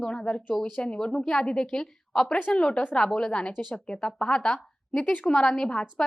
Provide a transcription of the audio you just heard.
2024च्या निवडणुकीआधी देखील operation lotus राबवलं जाण्याची शक्यता पाहता नितीश कुमारांनी भाजपा